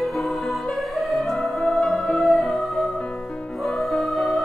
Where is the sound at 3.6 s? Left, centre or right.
Centre.